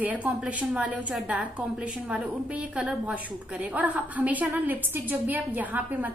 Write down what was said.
Fair complexion वाले हो चाहे डार्क कॉम्प्लेक्शन वाले हो, उन पे ये कलर बहुत शूट करेगा। और आप हमेशा ना लिपस्टिक जब भी आप यहाँ पे मत